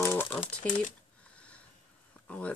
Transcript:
Roll of tape. Oh,